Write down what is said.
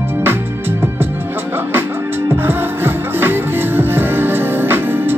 I've been thinking lately.